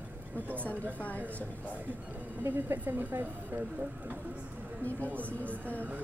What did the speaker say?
We put 75. 75. I think we put 75 for both, didn't we? Maybe it's use the.